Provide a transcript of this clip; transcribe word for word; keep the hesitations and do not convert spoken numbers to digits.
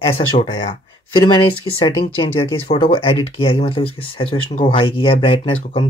ऐसा शॉट आया। फिर मैंने इसकी सेटिंग चेंज करके इस फोटो को एडिट किया कि मतलब इसके सैचुरेशन को हाई किया, ब्राइटनेस को कम।